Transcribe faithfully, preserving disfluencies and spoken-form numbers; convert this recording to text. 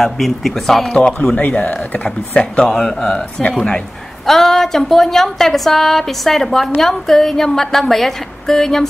មានទេពកោសល្យផ្ទាល់ខ្លួនអីដែលគិតថាពិសេសផ្ទាល់សម្រាប់ខ្លួនឯង? អឺចំពោះខ្ញុំទេពកោសល្យពិសេសរបស់ខ្ញុំគឺខ្ញុំមិនដឹងមិនគឺខ្ញុំ។